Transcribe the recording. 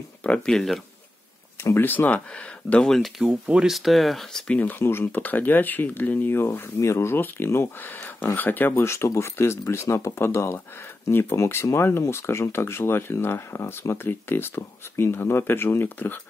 Пропеллер. Блесна довольно-таки упористая, спиннинг нужен подходящий для нее, в меру жесткий, но хотя бы чтобы в тест блесна попадала. Не по максимальному, скажем так, желательно смотреть тесту спиннинга, но опять же у некоторых